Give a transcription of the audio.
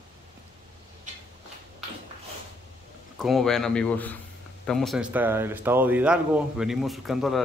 Como ven, amigos, estamos en el estado de Hidalgo. Venimos buscando la